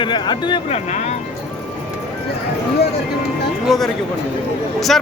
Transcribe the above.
అటువైపు రానా? ఈవో గారికి ఇవ్వండి. ఒకసారి.